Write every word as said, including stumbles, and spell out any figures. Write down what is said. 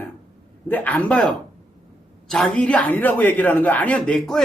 근데 안 봐요. 자기 일이 아니라고 얘기를 하는 거야. 아니야, 내 거예요.